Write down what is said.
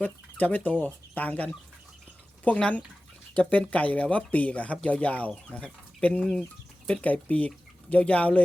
ก็จะไม่โตต่างกัน พวกนั้น จะเป็นไก่แบบว่าปีกอะครับ ยาวๆนะครับ เป็นไก่ปีกยาวๆเลย